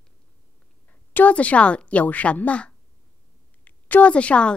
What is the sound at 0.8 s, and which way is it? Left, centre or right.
A woman's voice, left.